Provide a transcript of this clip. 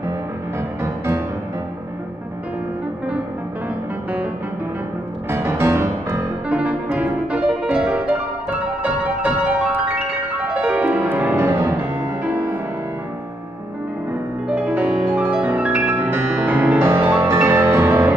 (no speech)